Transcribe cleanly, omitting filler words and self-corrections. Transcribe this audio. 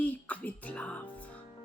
With love.